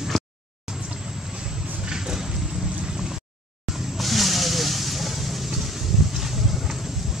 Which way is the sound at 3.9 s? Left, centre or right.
Centre.